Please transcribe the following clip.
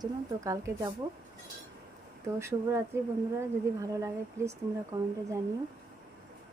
জন্য। তো কালকে যাব। তো শুভরাত্রি বন্ধুরা, যদি ভালো লাগে প্লিজ তোমরা কমেন্টে জানিও।